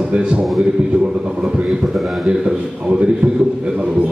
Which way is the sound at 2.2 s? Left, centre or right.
Centre.